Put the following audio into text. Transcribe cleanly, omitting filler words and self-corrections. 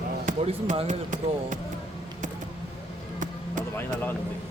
머리숱 많은 애들 부러워. 나도 많이 날라갔는데.